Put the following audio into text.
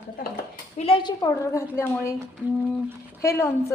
आहे. विलायची पावडर घातल्यामुळे हे लोणचं.